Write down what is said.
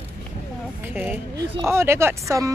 Okay. Oh, they got some.